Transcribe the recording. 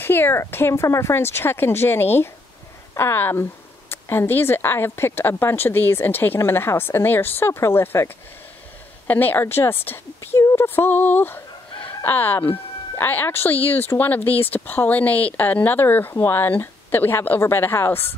Here came from our friends Chuck and Jenny. And these, I have picked a bunch of these and taken them in the house, and they are so prolific. And they are just beautiful. I actually used one of these to pollinate another one that we have over by the house.